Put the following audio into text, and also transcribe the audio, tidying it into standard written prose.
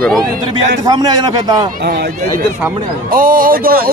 ادھر وی، ایدھر سامنے آ جانا فیر تاں۔ ہاں، ایدھر سامنے آ جاؤ۔ اوہ۔